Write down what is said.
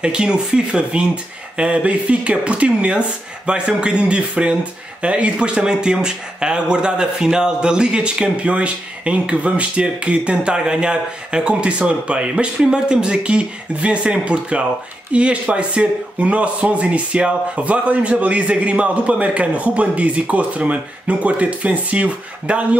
Aqui no FIFA 20, Benfica Portimonense vai ser um bocadinho diferente. E depois também temos a aguardada final da Liga dos Campeões, em que vamos ter que tentar ganhar a competição europeia. Mas primeiro temos aqui de vencer em Portugal. E este vai ser o nosso 11 inicial. Vlachodimos na baliza, Grimaldo, Upamecano, Ruben Dias e Klostermann no quarteto defensivo, Dani